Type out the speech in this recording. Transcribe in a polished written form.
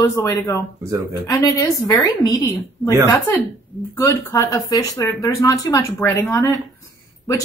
Is the way to go. Is it okay? And it is very meaty. Like, that's a good cut of fish. There's not too much breading on it, which